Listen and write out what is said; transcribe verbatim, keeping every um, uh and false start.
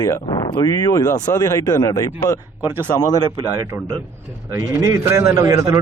അയ്യോ, ഇത് അസാധ്യ ഹൈറ്റ് തന്നെ കേട്ടോ. ഇപ്പൊ കുറച്ച് സമനിരപ്പിലായിട്ടുണ്ട്. ഇനി ഇത്രയും തന്നെ ഉയരത്തിലോട്ട്.